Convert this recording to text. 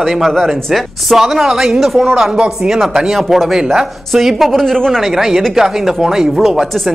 அதே மாதிரி தான் இருந்துச்சு. ஸோ அதனால தான் இந்த போனோட அன்பாக்சிங்கை நான் தனியா போடவே இல்லை. ஸோ இப்போ புரிஞ்சிருக்கும்னு நினைக்கிறேன் எதுக்காக இந்த போனை இவ்வளோ வச்சு.